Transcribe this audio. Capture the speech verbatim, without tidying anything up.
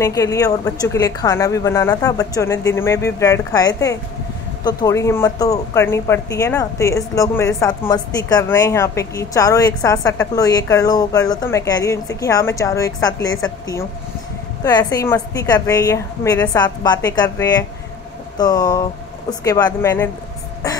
के लिए और बच्चों के लिए खाना भी बनाना था। बच्चों ने दिन में भी ब्रेड खाए थे, तो थोड़ी हिम्मत तो करनी पड़ती है ना। तो इस लोग मेरे साथ मस्ती कर रहे हैं यहाँ पे कि चारों एक साथ सटक लो, ये कर लो, वो कर लो। तो मैं कह रही हूँ इनसे कि हाँ मैं चारों एक साथ ले सकती हूँ। तो ऐसे ही मस्ती कर रहे हैं, ये मेरे साथ बातें कर रहे हैं। तो उसके बाद मैंने।